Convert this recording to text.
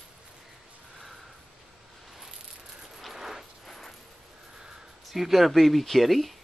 You got a baby kitty?